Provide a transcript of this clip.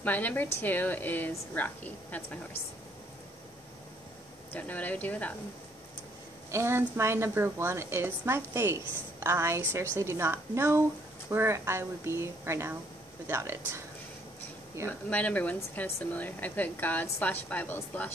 My number 2 is Rocky. That's my horse. Don't know what I would do without him. And my number 1 is my faith. I seriously do not know where I would be right now without it. Yeah. My number one's kind of similar. I put God slash Bible slash